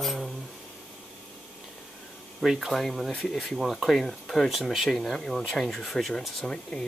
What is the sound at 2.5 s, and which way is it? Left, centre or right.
Speech, centre.